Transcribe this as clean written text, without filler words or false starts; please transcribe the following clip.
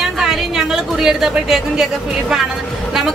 കാര്യം ഞങ്ങൾ കുറിയെടുത്തപ്പോഴത്തേക്കും ജേക്കബ് ഫിലിപ്പാണെന്ന് നമുക്ക്.